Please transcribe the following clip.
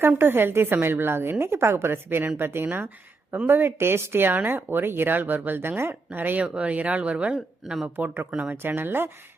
Welcome to healthy சமையல் vlog. இன்றைக்கி பார்க்க போகிற ரெசிபி என்னென்னு பார்த்தீங்கன்னா, ரொம்பவே டேஸ்டியான ஒரு இறால் வறுவல் தாங்க. நிறைய இறால் வறுவல் நம்ம போட்டிருக்கோம் நம்ம சேனலில்.